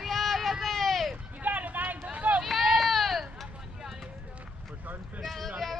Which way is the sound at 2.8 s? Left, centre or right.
Centre.